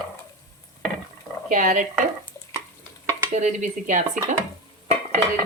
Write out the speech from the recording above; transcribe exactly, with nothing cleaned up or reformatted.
Carrot, ചെറിയൊരു piece capsicum, ചെറിയൊരു.